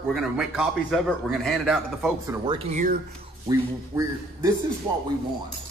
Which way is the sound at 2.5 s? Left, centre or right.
Right.